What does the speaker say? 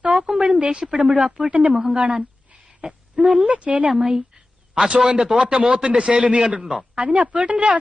തോക്കുമ്പോഴും ദേഷ്യപ്പെടുമ്പോഴും അപ്പൂട്ടന്റെ മുഖം കാണാൻ നല്ല ചേല അമ്മായി. അശോകന്റെ തോറ്റ മുഖത്തിന്റെ ശൈലി നീ കണ്ടിട്ടുണ്ടോ? അതിന് അപ്പൂട്ടന്റെ.